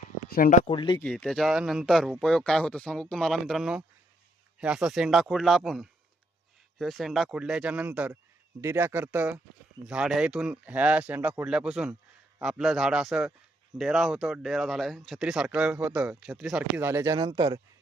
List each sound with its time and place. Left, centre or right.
0.3 s speech: left
0.7 s speech: left
0.9 s speech: centre